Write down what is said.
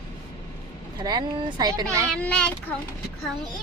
ทะแดนใส่เป็นไหม แม่ของอี